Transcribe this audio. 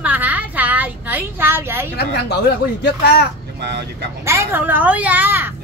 Mà hả xài, nghĩ sao vậy? Cái đống khăn bự là của dì Chức đó. Nhưng mà dì cầm không đen thù lụi ra.